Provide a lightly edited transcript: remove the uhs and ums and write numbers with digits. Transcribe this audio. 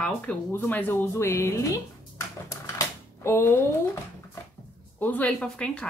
Que eu uso, mas eu uso ele ou uso ele pra ficar em casa.